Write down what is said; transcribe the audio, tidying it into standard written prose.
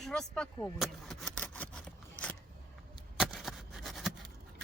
Розпаковуємо.